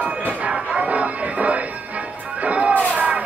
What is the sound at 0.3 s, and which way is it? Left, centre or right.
Music, right.